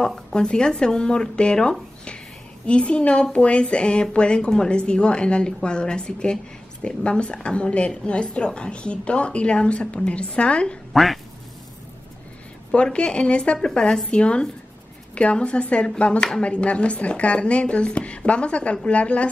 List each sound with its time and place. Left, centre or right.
0.0 s a woman's voice: centre
10.9 s quack: centre
12.7 s a woman's voice: left